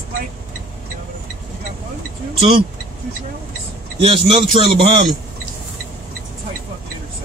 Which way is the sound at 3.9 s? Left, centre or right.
Right.